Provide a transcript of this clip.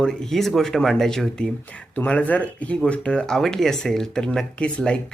हीच गोष्ट मांडायची होती. तुम्हाला जर ही गोष्ट आवडली असेल तर नक्कीच लाईक.